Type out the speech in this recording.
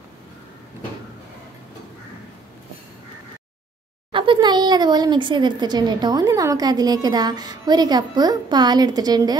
അപ്പോൾ ഇത് നല്ലതുപോലെ മിക്സ് ചെയ്തെടുത്തിട്ടുണ്ട് കേട്ടോ. ഇനി നമുക്കതിലേക്ക് ഇതാ ഒരു കപ്പ് പാലെടുത്തിട്ടുണ്ട്.